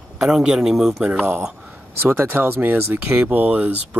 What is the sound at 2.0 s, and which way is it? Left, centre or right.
Speech, right.